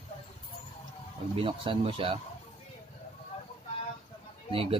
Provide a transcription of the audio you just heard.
Pag binuksan mo siya, negative.